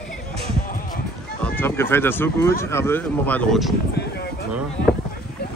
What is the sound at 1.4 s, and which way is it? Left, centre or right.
Speech, centre.